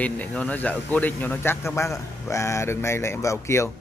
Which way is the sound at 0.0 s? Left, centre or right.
Left.